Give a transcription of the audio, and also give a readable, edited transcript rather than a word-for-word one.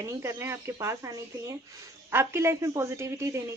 कर रहे हैं आपके पास आने के लिए, आपकी लाइफ में पॉजिटिविटी देने।